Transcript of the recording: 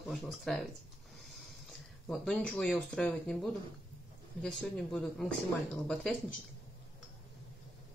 Можно устраивать. Вот, но ничего я устраивать не буду. Я сегодня буду максимально лоботрясничать.